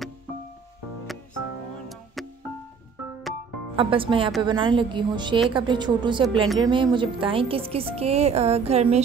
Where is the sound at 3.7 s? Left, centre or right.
Centre.